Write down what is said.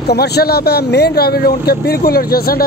Commercial hub है, main Ravi road के बिल्कुल एडजेसेंट है।